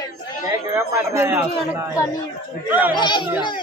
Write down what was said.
கேட்கவே மாட்டேன்.